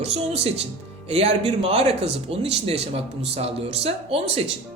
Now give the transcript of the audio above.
onu seçin. Eğer bir mağara kazıp onun içinde yaşamak bunu sağlıyorsa onu seçin.